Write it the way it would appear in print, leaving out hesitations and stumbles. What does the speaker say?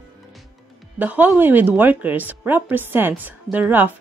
The hallway with workers represents the rough